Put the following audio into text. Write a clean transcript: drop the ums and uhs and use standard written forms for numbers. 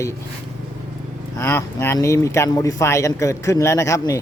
อ้าวงานนี้มีการ modify กันเกิดขึ้นแล้วนะครับนี่